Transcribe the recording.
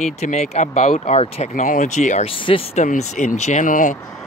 Need to make about our technology, our systems in general.